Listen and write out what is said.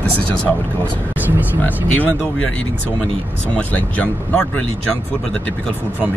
This is just how it goes. Man, even though we are eating so much like junk, not really junk food, but the typical food from